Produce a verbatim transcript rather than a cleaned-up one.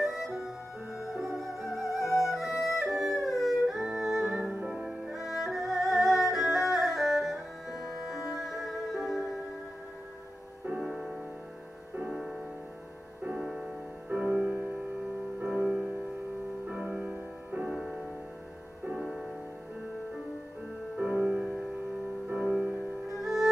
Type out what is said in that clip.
(no speech)